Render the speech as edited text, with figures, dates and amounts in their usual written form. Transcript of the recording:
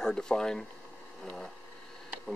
Hard to find. When